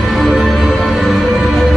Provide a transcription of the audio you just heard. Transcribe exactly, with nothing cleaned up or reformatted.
(no speech)